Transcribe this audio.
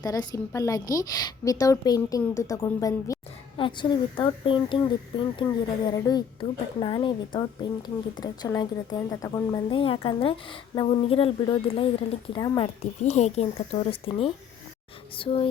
ಥರ ಸಿಂಪಲ್ಲಾಗಿ ವಿತೌಟ್ ಪೇಂಟಿಂಗ್ದು ತೊಗೊಂಡು ಬಂದ್ವಿ. Actually without painting, with painting ಇರೋದು ಎರಡೂ ಇತ್ತು. ಬಟ್ ನಾನೇ ವಿತೌಟ್ ಪೇಂಟಿಂಗ್ ಇದ್ದರೆ ಚೆನ್ನಾಗಿರುತ್ತೆ ಅಂತ ತೊಗೊಂಡು ಬಂದೆ. ಯಾಕಂದರೆ ನಾವು ನೀರಲ್ಲಿ ಬಿಡೋದಿಲ್ಲ, ಇದರಲ್ಲಿ ಗಿಡ ಮಾಡ್ತೀವಿ. ಹೇಗೆ ಅಂತ ತೋರಿಸ್ತೀನಿ. ಸೊ.